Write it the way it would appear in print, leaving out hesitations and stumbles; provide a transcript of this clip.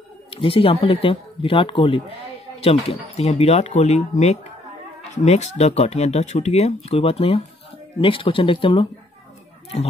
जैसे एग्जाम्पल देखते हैं, विराट कोहली चमके, तो यहाँ Virat Kohli makes the cut, यहाँ द छूट गया, कोई बात नहीं है। नेक्स्ट क्वेश्चन देखते हैं हम लोग।